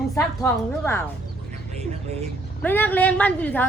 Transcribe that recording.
มึงซักทองหรือเปล่า นักเลงนักเลง ไม่นักเลงบ้านกูอยู่แถว